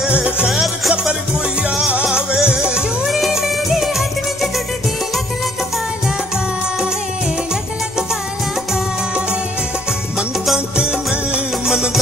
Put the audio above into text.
खैर खबर कोई आवे। चूड़ी मेरी हथ विच टुटदी, लख लख पाला पावे, लख लख पाला पावे। मनतां ते मैं मनदा।